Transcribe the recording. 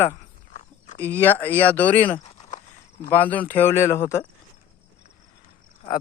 या दोरीनं बांधून ठेवलेलं होतं.